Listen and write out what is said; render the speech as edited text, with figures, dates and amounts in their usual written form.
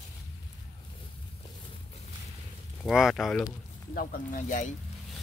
Quá trời luôn. Đâu cần vậy.